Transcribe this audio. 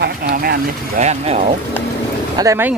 Phát mấy anh đi, gửi anh mấy ổ. Ở đây mấy.